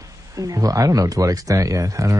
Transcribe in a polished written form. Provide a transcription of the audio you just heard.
You know? Well, I don't know to what extent yet. I don't.